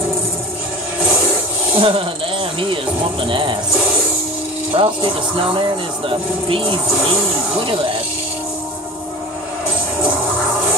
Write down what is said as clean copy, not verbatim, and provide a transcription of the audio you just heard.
Damn, he is whooping ass. Frosty the Snowman is the bee's knees. Look at that.